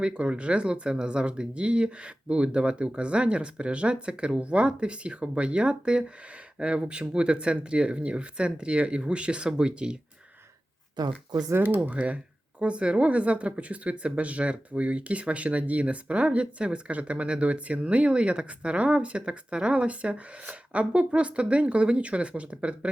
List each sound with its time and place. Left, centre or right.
0.0 s speech: right
11.7 s speech: right